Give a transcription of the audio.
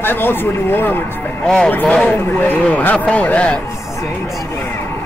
I'm also a New Orleans fan. Oh, Lord. Have fun with that. Saints fan.